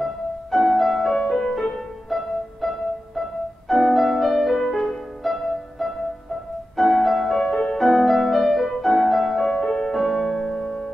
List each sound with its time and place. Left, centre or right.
0.0 s music: centre
9.6 s music: centre
9.8 s music: centre